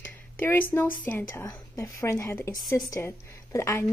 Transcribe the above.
There is no Santa, my friend had insisted, but I